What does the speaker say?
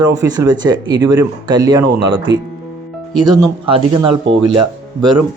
ഓഫീസിൽ വെച്ച് ഇരുവരും കല്യാണവും നടത്തി. ഇതൊന്നും അധികനാൾ പോവില്ല. വെറും